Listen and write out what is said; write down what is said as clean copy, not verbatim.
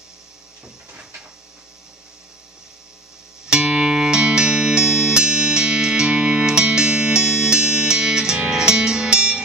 (no speech)